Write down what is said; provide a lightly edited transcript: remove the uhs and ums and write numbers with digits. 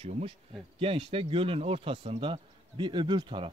Evet. Genç de gölün ortasında bir öbür taraf.